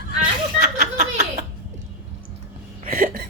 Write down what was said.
আসতাছো তুমি।